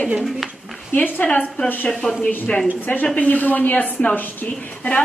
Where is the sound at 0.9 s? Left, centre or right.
Left.